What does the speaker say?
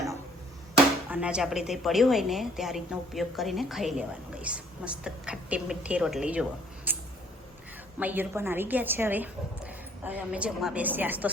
અનાજ આપણે તે પડ્યું હોય ને, તે આ રીતનો ઉપયોગ કરીને ખાઈ લેવાનો ગાઈસ. મસ્ત ખટ્ટી મીઠી રોટલી જુઓ. મયુર પણ આવી ગયા છે. હવે અમે જમવા બેસીએ. આજ તો.